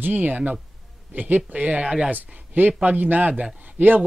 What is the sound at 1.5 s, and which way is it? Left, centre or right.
Speech, right.